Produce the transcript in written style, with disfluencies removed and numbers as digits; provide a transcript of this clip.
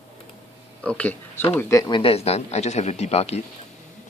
Okay, so with that, when that is done, I just have to debug it.